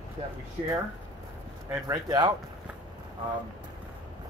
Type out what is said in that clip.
That we share and rent out.